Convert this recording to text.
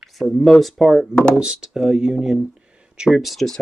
For the most part, most Union troops just